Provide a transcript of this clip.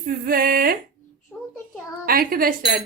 Size. Şuradaki ağaç. Arkadaşlar.